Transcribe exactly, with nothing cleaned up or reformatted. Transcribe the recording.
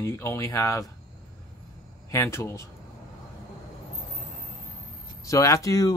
You only have hand tools. So after you